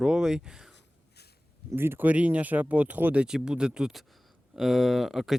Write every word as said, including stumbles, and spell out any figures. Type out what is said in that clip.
Від коріння ще поотходить і буде тут е,.